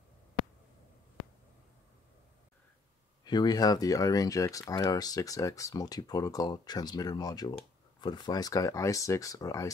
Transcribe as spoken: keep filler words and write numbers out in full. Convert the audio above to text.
Here we have the iRangeX I R six X multi-protocol transmitter module for the FlySky i six or i